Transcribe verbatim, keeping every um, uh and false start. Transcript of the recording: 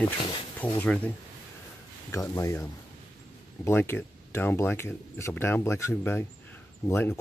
Internal poles or anything. Got my um, blanket, down blanket. It's a down blanket sleeping bag. I'm lighting.